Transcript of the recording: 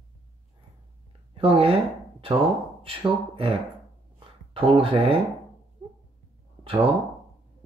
형의 저축액, 동생 저.